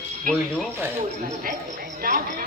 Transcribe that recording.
બોલ્યું.